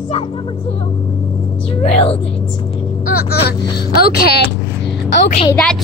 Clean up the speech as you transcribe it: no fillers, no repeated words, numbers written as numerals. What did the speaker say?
Shot number 2. Drilled it. Okay. Okay, that.